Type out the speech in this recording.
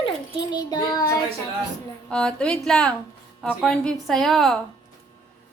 Ng tinidor. Sabay sila. Tapos na. Oh, wait lang. Oh, corned beef sa'yo.